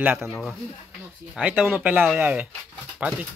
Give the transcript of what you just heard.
Plátano. Ahí está uno pelado ya, ve. Pati.